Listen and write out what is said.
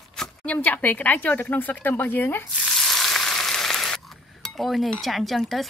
ខ្ញុំចាក់ប្រេងក្តៅចូលទៅក្នុងស្លឹកខ្ទឹមរបស់យើងណា។ អូយនេះចាក់អញ្ចឹងទៅ។